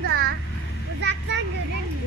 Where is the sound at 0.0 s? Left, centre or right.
Right.